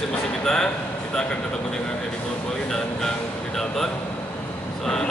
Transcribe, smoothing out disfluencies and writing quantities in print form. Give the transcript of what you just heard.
Musik kita akan ketemu dengan Eddi Brokoli dan Kang Budi Dalton.